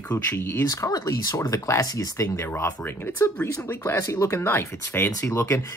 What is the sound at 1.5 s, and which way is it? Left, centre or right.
Speech, left.